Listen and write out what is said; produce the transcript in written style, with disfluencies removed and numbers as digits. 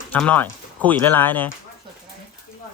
หำน้อย คุยหลายๆ แหน่